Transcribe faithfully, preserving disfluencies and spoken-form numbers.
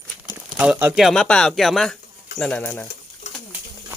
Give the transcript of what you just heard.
เอาเอาแก้วมาป้าเอาแก้วมานั่นน่ะนั่นน่ะ